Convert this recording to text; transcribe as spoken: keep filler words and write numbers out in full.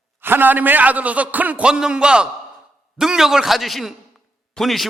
하나님의 아들로서 큰 권능과 능력을 가지신 분이십니다.